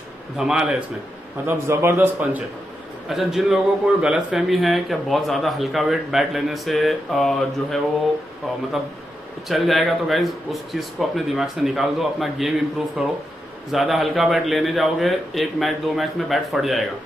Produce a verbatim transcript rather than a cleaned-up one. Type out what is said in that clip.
धमाल है इसमें, मतलब ज़बरदस्त पंच है। अच्छा, जिन लोगों को गलतफहमी है कि बहुत ज़्यादा हल्का वेट बैट लेने से जो है वो मतलब चल जाएगा, तो गाइज उस चीज़ को अपने दिमाग से निकाल दो, अपना गेम इंप्रूव करो। ज़्यादा हल्का बैट लेने जाओगे, एक मैच दो मैच में बैट फट जाएगा।